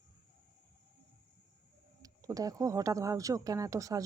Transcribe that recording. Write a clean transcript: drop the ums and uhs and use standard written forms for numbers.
তো দেখো, হঠাৎ ভাবছো কেন এত সাজ।